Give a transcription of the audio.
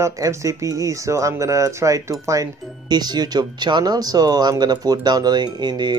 MCPE. So I'm gonna try to find his YouTube channel. So I'm gonna put down the link in the